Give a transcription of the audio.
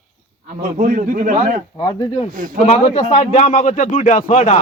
তোমাকে হচ্ছে চারটা, আমাকে হচ্ছে দুইটা, ছয়টা।